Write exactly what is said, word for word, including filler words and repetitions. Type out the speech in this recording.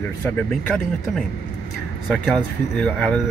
Sabe? É bem carinho também. Só que elas, elas